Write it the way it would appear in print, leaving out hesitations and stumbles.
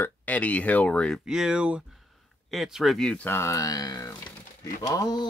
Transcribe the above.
Eddie Hill review. It's review time, people.